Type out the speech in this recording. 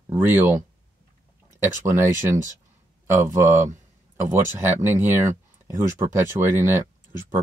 real explanations of what's happening here, who's perpetuating it, who's